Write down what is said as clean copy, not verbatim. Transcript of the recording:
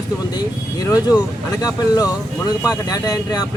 ఉంది. ఈరోజు అనకాపల్లిలో మునగపాక డేటా ఎంట్రీ.